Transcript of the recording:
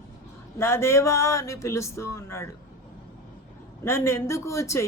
నా దేవా అని పిలుస్తూ ఉన్నాడు. నన్ను ఎందుకు?